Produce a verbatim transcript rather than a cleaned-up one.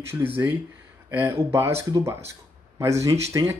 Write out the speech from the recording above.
Utilizei é, o básico do básico. Mas a gente tem aqui.